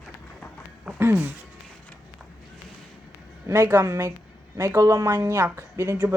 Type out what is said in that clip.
Megalomanyak 1.